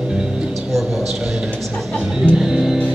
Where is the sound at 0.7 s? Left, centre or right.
Centre.